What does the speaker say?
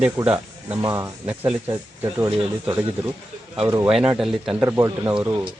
ಕೂಡ ನಮ್ಮ ನಕ್ಸಲ್ ಚಟುವಟಿಕೆಯಲ್ಲಿ ತೊಡಗಿದ್ದರು. ಅವರು ವಯನಾಡಲ್ಲಿ ಥಂಡರ್ ಬೋಲ್ಟ್ನವರು.